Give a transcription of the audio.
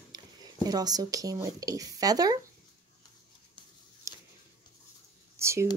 It also came with a feather, two